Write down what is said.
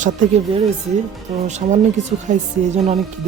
বাসা থেকে বের হয়েছি, তো সামান্য কিছু খাইছি, এই জন্য অনেক খিদে।